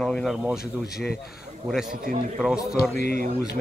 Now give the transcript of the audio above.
Novinar može da uđe u restriktivni prostor i uzme.